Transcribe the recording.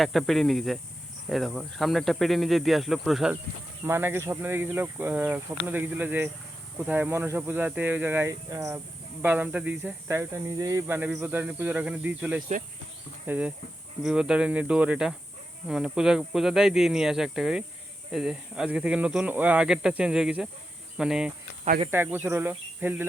একটা পেড়ে নিয়ে গেছে। এই দেখো সামনেরটা পেড়ে নিজে দিয়ে আসলো প্রসাদ। মা নাকি স্বপ্ন দেখেছিল যে কোথায় মনসা পূজাতে ওই জায়গায় বাদামটা দিয়েছে, তাই ওটা নিজেই মানে বিপত্তারিণী পূজার ওখানে দিয়ে চলে এসছে। এই যে বিপত্তারিণী ডোর, এটা মানে পূজা পূজা দেয় দিয়ে নিয়ে আসে একটা করে। এই যে আজকে থেকে নতুন, আগেরটা চেঞ্জ হয়ে গেছে, মানে আগেরটা এক বছর হলো ফেল দিলাম।